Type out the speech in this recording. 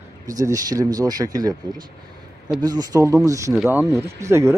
Biz de dişçiliğimizi o şekilde yapıyoruz. Biz usta olduğumuz için de anlıyoruz. Bize göre.